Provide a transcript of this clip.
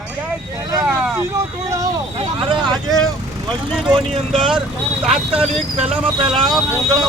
અરે, આજે મસ્જિદોની અંદર તાત્કાલિક પહેલામાં પહેલા ભૂંગળા.